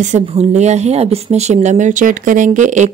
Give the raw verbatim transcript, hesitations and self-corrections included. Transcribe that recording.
इसे भून लिया है। अब इसमें शिमला मिर्च ऐड करेंगे। एक।